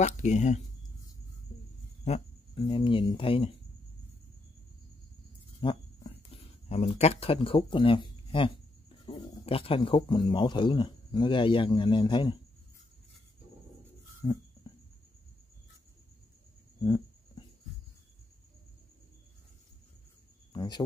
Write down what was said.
Bắt gì ha. Đó, anh em nhìn thấy nè. Đó. Mình cắt hết khúc anh em ha. Cắt hết khúc mình mổ thử nè, nó ra văng anh em thấy nè. Đó. Số.